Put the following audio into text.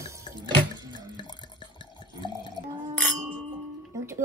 여기.